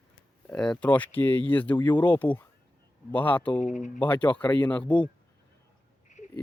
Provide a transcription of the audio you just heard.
Трошки їздив в Європу, багато в багатьох країнах був.